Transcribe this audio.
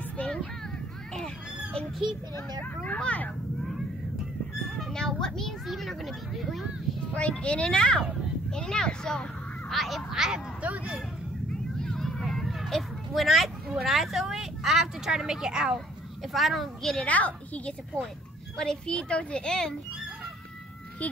Thing and keep it in there for a while. And now what me and Steven are going to be doing is playing in and out, in and out. So if I have to throw this, when I throw it, I have to try to make it out. If I don't get it out, he gets a point. But if he throws it in, he